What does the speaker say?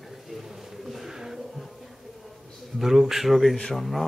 Brooks Robinson, no.